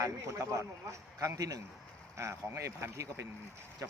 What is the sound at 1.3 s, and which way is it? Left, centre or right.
Speech, right.